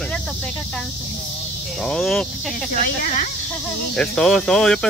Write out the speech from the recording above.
De Topeka, Kansas. Todo. Que se oiga, ¿verdad? Es todo, es todo. Yo